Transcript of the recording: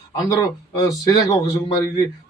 అందరూ శ్రీలంక ఒక సుకుమారి, ఇది.